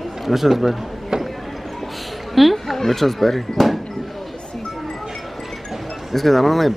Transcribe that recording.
Which one's better? Which one's better? It's because I don't like.